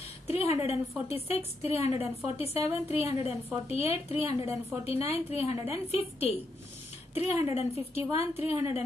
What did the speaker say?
346, 347, 348, 349, 350, 351, 300.